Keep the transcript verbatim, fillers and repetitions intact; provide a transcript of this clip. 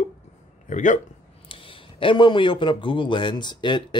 Here we go. And when we open up Google Lens, it